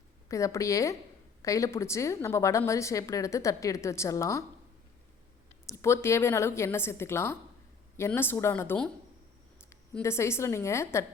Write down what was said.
இப்போ இதை அப்படியே கையில் பிடிச்சி நம்ம வடை மாதிரி ஷேப்பில் எடுத்து தட்டி எடுத்து வச்சிடலாம். இப்போது தேவையான அளவுக்கு எண்ணெய் சேர்த்துக்கலாம். எண்ணெய் சூடானதும் இந்த சைஸில் நீங்கள் தட்டி.